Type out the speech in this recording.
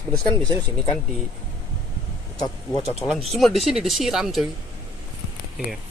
Pedes kan biasanya sini kan di buat cocolan, justru di sini disiram cuy. Iya.